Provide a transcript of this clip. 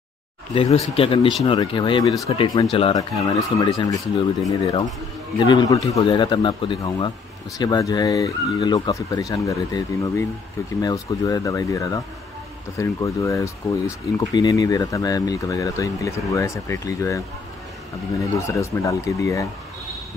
देख लो इसकी क्या कंडीशन हो रखी है भाई। अभी तो इसका ट्रीटमेंट चला रखा है मैंने, इसको मेडिसिन जो भी देने दे रहा हूँ। जब ये बिल्कुल ठीक हो जाएगा तब मैं आपको दिखाऊंगा। उसके बाद जो है ये लोग काफ़ी परेशान कर रहे थे तीनों भी, क्योंकि मैं उसको जो है दवाई दे रहा था, तो फिर इनको जो है इनको पीने नहीं दे रहा था मैं मिल्क वगैरह, तो इनके लिए फिर वो है सेपरेटली जो है अभी मैंने दूसरे उसमें डाल के दिया है।